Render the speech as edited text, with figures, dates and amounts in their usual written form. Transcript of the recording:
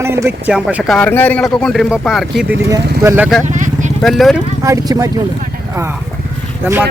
ആണെങ്കിൽ വെക്കാം. പക്ഷെ കാറും കാര്യങ്ങളൊക്കെ കൊണ്ടുവരുമ്പോൾ പാർക്ക് ചെയ്തില്ലെങ്കിൽ വല്ലവരും അടിച്ചു മാറ്റിക്കൊണ്ട്. ആ.